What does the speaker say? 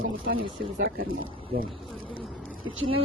Стані сіли за кермо. І вчинили.